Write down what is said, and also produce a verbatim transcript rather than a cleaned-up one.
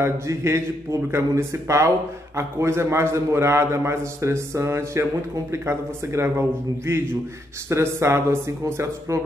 De rede pública municipal, a coisa é mais demorada, mais estressante, é muito complicado você gravar um vídeo estressado assim com certos problemas.